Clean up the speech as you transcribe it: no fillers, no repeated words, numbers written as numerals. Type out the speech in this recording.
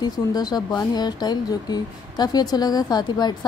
ही सुंदर सा बन हेयर स्टाइल जो कि काफ़ी अच्छा लगा। साथ ही।